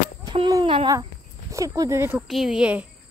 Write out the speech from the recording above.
삼목나라 식구들을 돕기 위해.